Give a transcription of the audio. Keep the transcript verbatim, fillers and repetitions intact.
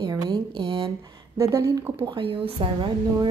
Earring and dadalhin ko po kayo sa Radnor.